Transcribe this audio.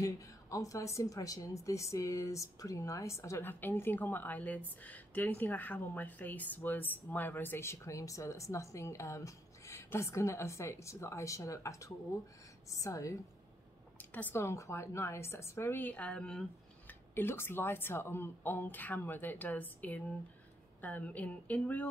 On first impressions, this is pretty nice. I don't have anything on my eyelids. The only thing I have on my face was my rosacea cream, so that's nothing that's gonna affect the eyeshadow at all. So that's gone on quite nice. That's very, it looks lighter on camera than it does in real.